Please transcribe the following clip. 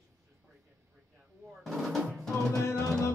Just break down, or. Oh, then I love.